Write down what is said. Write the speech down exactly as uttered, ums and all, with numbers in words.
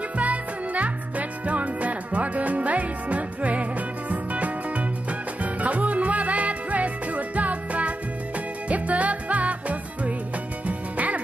Your face and outstretched arms and a bargain basement dress. I wouldn't wear that dress to a dogfight if the fight was free. And a